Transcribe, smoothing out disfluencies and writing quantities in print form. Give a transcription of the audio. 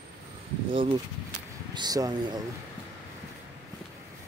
Ya dur. Bir saniye abi.